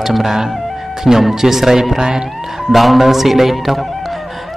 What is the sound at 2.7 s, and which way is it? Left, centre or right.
Speech, centre.